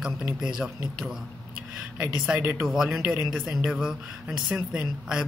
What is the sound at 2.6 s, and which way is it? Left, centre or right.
A man's voice, centre.